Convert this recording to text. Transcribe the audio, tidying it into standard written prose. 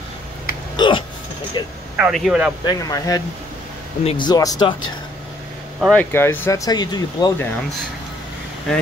Ugh, I get out of here without banging my head on the exhaust duct. Alright guys, that's how you do your blowdowns. And